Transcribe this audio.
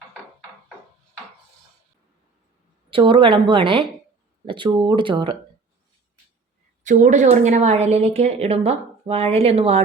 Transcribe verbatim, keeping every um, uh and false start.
ചോറ് വിളമ്പുവാണേ. ചൂട് ചോറ്, ചൂട് ചോറിങ്ങനെ വാഴയിലേക്ക് ഇടുമ്പോൾ വാഴയില ഒന്ന് വാടും.